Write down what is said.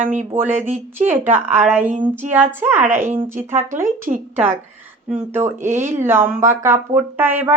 আমি বলে দিচ্ছি, এটা 2.5 ইঞ্চি আছে, 2.5 ইঞ্চি থাকলেই ঠিকঠাক। তো এই লম্বা কাপড়টা এবার।